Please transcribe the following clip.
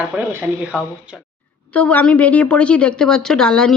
তারপরে ঐশানীকে খাওয়াবো। চলো। তো আমি বেরিয়ে পড়েছি, দেখতে পাচ্ছ ডালা নিয়ে।